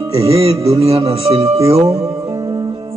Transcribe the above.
કે હે દુનિયાના શિલ્પીઓ.